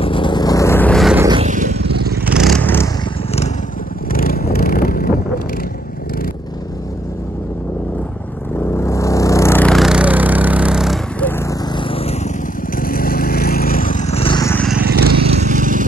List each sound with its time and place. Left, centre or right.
0.0 s vehicle: left; by 1.2 s centre
1.4 s a sound: right
2.3 s vehicle: centre
4.1 s vehicle: left
8.7 s vehicle: centre
11.7 s vehicle: left
12.7 s vehicle: left; by 14.7 s centre
15.2 s vehicle: right